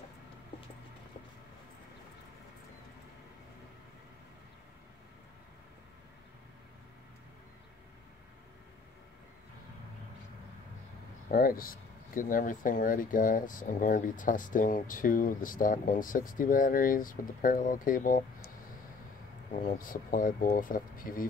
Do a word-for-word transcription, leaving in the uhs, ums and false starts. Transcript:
Alright, just getting everything ready, guys. I'm going to be testing two of the stock one sixty batteries with the parallel cable. I'm going to supply both F P V.